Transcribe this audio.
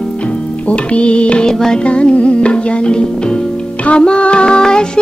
ඔබේ වදන් යලි අමා.